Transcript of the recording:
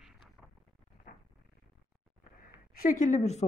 Şekilli bir soru.